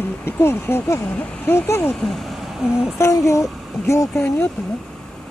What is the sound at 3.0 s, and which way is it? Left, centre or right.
Speech, left.